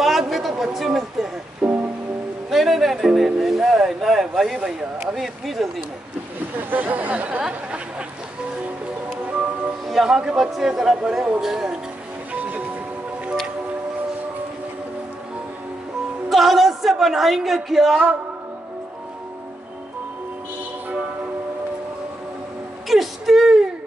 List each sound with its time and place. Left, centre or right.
0.0 s a sound: centre
0.7 s a woman's voice: centre
1.6 s music: centre
2.5 s music: centre
3.3 s speech: centre
6.7 s speech: right
9.2 s music: right
9.8 s speech: centre
12.3 s music: right
16.3 s a woman's voice: centre
22.8 s a sound: centre